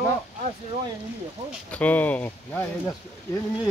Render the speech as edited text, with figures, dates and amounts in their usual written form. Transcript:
اصل راه اینمیه، خب؟ خب. نه، اینمی.